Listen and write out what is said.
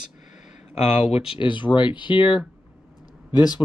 which is right here. This would